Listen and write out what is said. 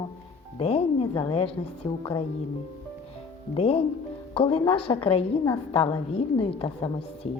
День Незалежності України. День, коли наша країна стала вільною та самостійною.